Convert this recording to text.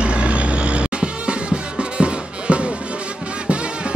(no speech)